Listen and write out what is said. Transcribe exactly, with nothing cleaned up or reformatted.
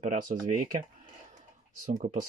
Presas veikia. Sunku pasakyti.